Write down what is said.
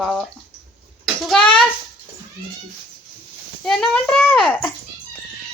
பாவம். சுகாஸ், என்ன பண்ற?